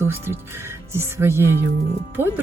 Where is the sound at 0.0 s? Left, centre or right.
Centre.